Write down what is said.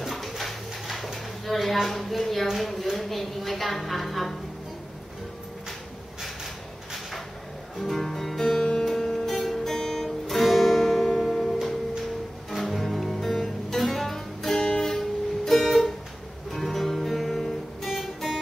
สวัสดีครับผมชื่อเพียวที่ผมโยนเพลงทิ้งไว้กลางทางครับ